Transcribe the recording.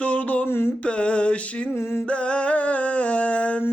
Durdun peşinden.